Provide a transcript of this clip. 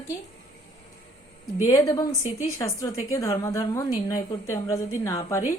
কি? বেদ এবং স্মৃতিশাস্ত্র থেকে ধর্মাধর্ম নির্ণয় করতে আমরা যদি না পারি,